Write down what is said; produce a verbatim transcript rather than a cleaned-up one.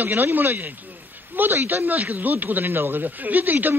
なきゃ何もないじゃない。まだ痛みますけどどうってことないんだわけで、全然痛み。